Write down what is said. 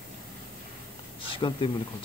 시간 때문에.